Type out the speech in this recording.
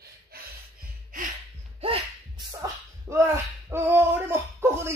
くそうわ、俺もここで。